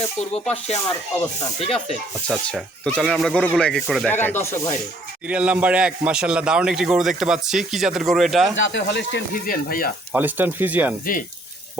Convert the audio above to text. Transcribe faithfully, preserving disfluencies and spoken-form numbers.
পূর্ব পাশে আমার অবস্থান, ঠিক আছে? আচ্ছা আচ্ছা, তো চলেন আমরা গরুগুলো এক এক করে দেখাই। দেখান দর্শক ভাইরে। সিরিয়াল নাম্বার এক, মাশাআল্লাহ দারুণ একটি গরু দেখতে পাচ্ছি। কি জাতের গরু এটা? জাতে হলস্টেইন ফ্রিজিয়ান ভাইয়া। Holstein Friesian. জি।